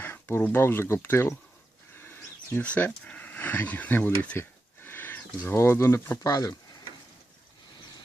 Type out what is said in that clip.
Порубав, закоптив. І все. Не буде йти. З голоду не пропадем.